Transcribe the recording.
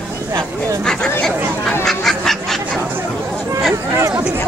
Ja.